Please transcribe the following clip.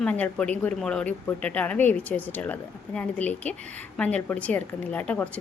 മഞ്ഞൾപ്പൊടിയും കുരുമുളക് പൊടിയും ഉപ്പിട്ടിട്ടാണ് വേവിച്ച് വെച്ചിട്ടുള്ളത്. അപ്പോൾ ഞാനിതിലേക്ക് മഞ്ഞൾപ്പൊടി ചേർക്കുന്നില്ല കേട്ടോ. കുറച്ച്.